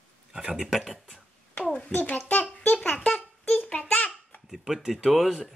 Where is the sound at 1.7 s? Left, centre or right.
Left.